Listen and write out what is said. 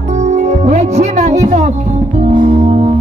Regina Enoch.